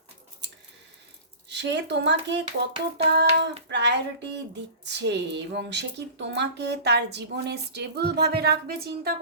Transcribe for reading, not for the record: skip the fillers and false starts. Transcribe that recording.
সে তোমাকে কতটা প্রায়োরিটি দিচ্ছে এবং সে কি তোমাকে তার জীবনে স্টেবলভাবে রাখবে চিন্তা।